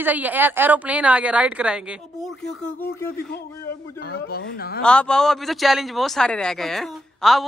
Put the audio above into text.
Aeroplane आ गया, ride कराएंगे। अब और क्या दिखाओगे यार मुझे यार? आप आओ ना। आप आओ, अभी तो चैलेंज बहुत सारे रह गए हैं। आप।